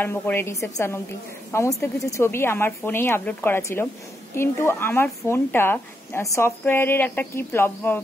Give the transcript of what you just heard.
আরম্ভ করে রিসেপশন অবধি সমস্ত কিছু ছবি আমার ফোনেই আপলোড করা ছিল। কিন্তু আমার ফোনটা সফটওয়্যারের একটা কি